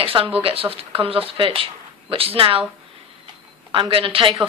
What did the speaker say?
Next time the ball comes off the pitch, which is now, I'm going to take off.